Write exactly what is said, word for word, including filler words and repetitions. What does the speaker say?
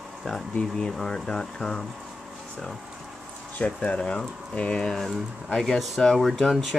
dot deviantart dot com. So check that out. And I guess uh, we're done checking.